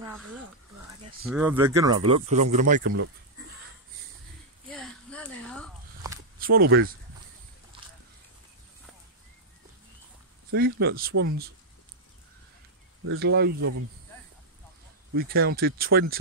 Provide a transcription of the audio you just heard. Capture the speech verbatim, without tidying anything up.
Have a look, but I guess. Yeah, they're going to have a look because I'm going to make them look. Yeah, there they are. Swannellbees. See, look, swans. There's loads of them. We counted twenty.